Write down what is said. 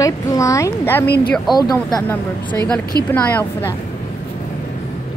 Striped line, that means you're all done with that number. So you got to keep an eye out for that.